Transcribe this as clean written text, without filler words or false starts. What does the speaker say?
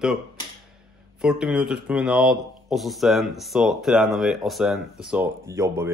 Upp. 40 minuters promenad och så sen så tränar vi och sen så jobbar vi.